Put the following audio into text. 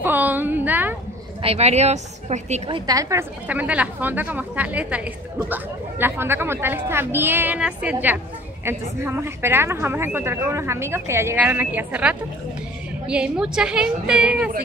Fonda. Hay varios puesticos y tal, pero supuestamente la fonda como tal está bien hacia allá. Entonces vamos a esperar, nos vamos a encontrar con unos amigos que ya llegaron aquí hace rato. Y hay mucha gente, así.